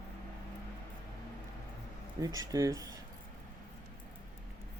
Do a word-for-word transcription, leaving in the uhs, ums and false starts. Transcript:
üç düz.